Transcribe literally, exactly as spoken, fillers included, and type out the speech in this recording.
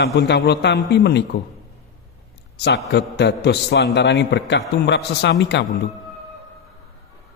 Sampun kawula tampi menika saged dados lantaraning berkah tumrap sesami kawula.